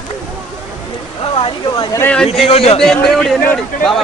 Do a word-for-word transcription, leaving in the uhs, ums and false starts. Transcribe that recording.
എന്റെ.